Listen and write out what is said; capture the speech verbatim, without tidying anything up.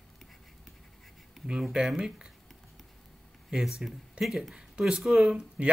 Glutamic acid, ठीक है। तो इसको।